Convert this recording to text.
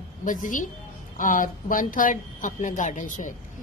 बजरी और 1/3 अपना गार्डन सॉइल।